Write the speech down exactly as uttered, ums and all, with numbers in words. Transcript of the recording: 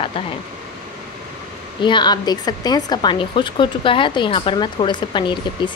जाता है। यहाँ आप देख सकते हैं इसका पानी खुश्क हो चुका है। तो यहाँ पर मैं थोड़े से पनीर के पीस।